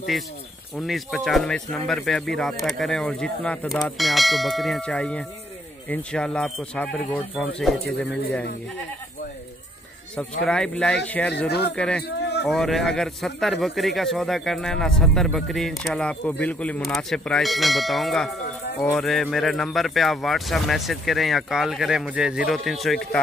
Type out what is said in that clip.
1995 इस नंबर पे अभी राब्ता करें और जितना तादाद में आपको बकरियां चाहिए इंशाअल्लाह आपको साबिर गोट फार्म से ये चीज़ें मिल जाएंगी। Subscribe, like, share ज़रूर करें। और अगर 70 बकरी का सौदा करना है ना, 70 बकरी इंशाल्लाह आपको बिल्कुल ही मुनासिब प्राइस में बताऊंगा। और मेरे नंबर पे आप व्हाट्सएप मैसेज करें या कॉल करें मुझे 0341।